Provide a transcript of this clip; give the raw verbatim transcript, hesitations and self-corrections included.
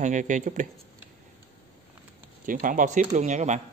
Hơn cây kia chút đi. Chuyển khoản bao ship luôn nha các bạn.